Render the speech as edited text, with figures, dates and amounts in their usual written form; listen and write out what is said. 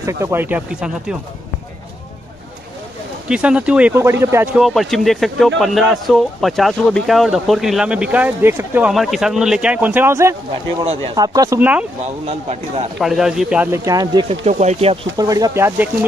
सकते हो क्वालिटी आप किसान साथियों। किसान साथियों एक और गाड़ी के प्याज के भाव पर्ची में देख सकते हो 1550 रुपये बिका है और दफोर की नीलाम में बिका है। देख सकते हो हमारे किसान बंधु लेके आए कौन से गांव से? आपका शुभ नाम? बाबूलाल पाटीदार। पाटीदार जी प्याज लेके आए। देख सकते हो क्वालिटी आप सुपर बड़ी का प्याज देखने।